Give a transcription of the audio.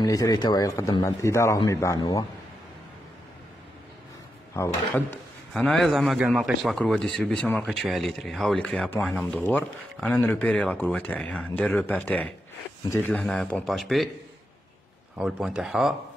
Les traits تاوعي القدم إذا راهم يبانو. ها واحد هنايا زعما قال ما لقيتش la courroie distribution، ما لقيتش فيها les traits، هاوليك فيها point هنا مدور. أنا نروبيري la courroie تاعي، ها ندير repère تاعي، نزيد لهنايا pompe HP، هاو ال point تاعها.